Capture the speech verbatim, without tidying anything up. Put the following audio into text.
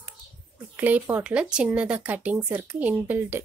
Clay பாட்டில் சின்னதாக cuttings இருக்குது, inbuilt.